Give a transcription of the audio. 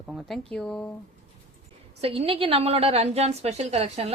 Thank you. So இன்னைக்கு நம்மளோட Ramzan special கலெக்ஷன்ல.